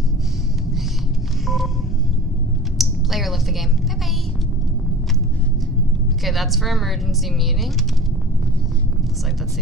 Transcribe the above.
Okay. Player left the game. Bye-bye. Okay, that's for emergency meeting. Looks like that's the